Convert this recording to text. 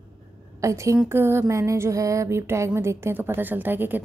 I think मैंने जो है अभी टैग में देखते हैं तो पता चलता है कि।